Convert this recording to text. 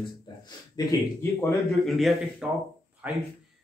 सकता है। देखिए ये कॉलेज जो इंडिया के टॉप 5